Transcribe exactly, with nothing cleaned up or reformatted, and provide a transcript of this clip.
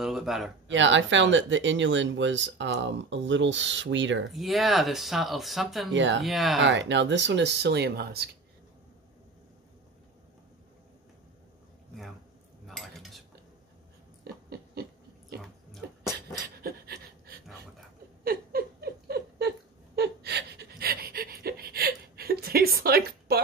Little bit better. Yeah, I found that the inulin was um, a little sweeter. Yeah, there's some, something. Yeah. Yeah. All right, now this one is psyllium husk. Yeah, I'm not liking this. Oh, no. Not with that. It tastes like